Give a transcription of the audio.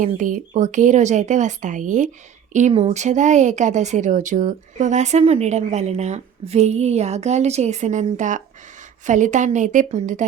ఒకే రోజు అయితే వస్తాయి. ఈ మోక్షద ఏకాదశి రోజు ఉపవాసం ఉండడం వలన 1000 యాగాలు చేసినంత ఫలితాన్ని అయితే పొందుతారు.